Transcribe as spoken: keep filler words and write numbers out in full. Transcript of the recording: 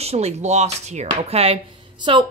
Lost here, okay? So